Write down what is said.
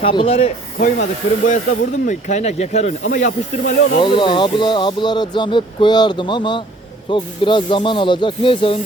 Kapıları koymadık. Fırın boyası da vurdun mu kaynak yakar onu. Ama yapıştırmalı olabilir. Vallahi hablara cam hep koyardım ama çok biraz zaman alacak. Neyse önce.